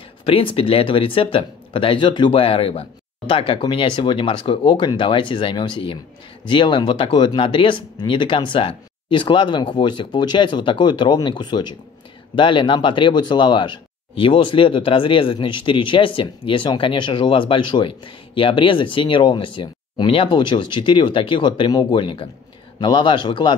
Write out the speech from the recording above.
В принципе, для этого рецепта подойдет любая рыба. Но так как у меня сегодня морской окунь, давайте займемся им. Делаем вот такой вот надрез, не до конца, и складываем хвостик. Получается вот такой вот ровный кусочек. Далее нам потребуется лаваш. Его следует разрезать на 4 части, если он, конечно же, у вас большой, и обрезать все неровности. У меня получилось 4 вот таких вот прямоугольника. На лаваш выкладываем.